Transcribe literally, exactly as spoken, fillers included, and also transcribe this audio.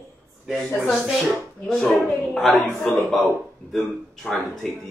That's what I'm Then you in some saying. shit. You So how do you feel about them trying to take these?